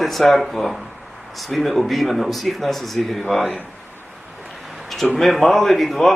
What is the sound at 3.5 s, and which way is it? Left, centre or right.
Speech, left.